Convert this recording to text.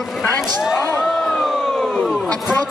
Next. Oh!